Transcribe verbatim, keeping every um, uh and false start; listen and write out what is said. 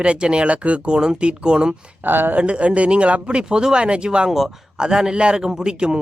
பிரச்சனைகளை கேட்கணும், தீர்க்கணும் என்று என்று நீங்கள் அப்படி பொதுவாக நினச்சி வாங்கோ. அதான் எல்லாருக்கும் பிடிக்கும்.